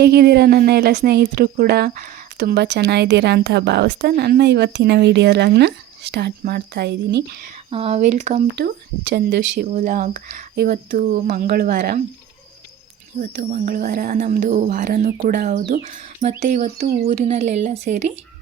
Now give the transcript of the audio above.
ಹೇಗಿದ್ದೀರಾ ನನ್ನ ಎಲ್ಲ ಸ್ನೇಹಿತರು ಕೂಡ? ತುಂಬ ಚೆನ್ನಾಗಿದ್ದೀರಾ ಅಂತ ಭಾವಿಸ್ತಾ ನನ್ನ ಇವತ್ತಿನ ವಿಡಿಯೋ ಲಾಗ್ನ ಸ್ಟಾರ್ಟ್ ಮಾಡ್ತಾ ಇದ್ದೀನಿ. Welcome to Chandu Shivu vlog. ಇವತ್ತು ಮಂಗಳವಾರ, ನಮ್ಮದು ವಾರನೂ ಕೂಡ ಹೌದು. ಮತ್ತು ಇವತ್ತು ಊರಿನಲ್ಲೆಲ್ಲ ಸೇರಿ.